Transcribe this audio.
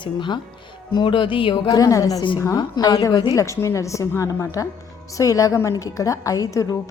మూడోది యోగా నరసింహ, ఐదవది లక్ష్మీ నరసింహ అనమాట. సో ఇలాగ మనకి ఇక్కడ 5 రూపాయలు.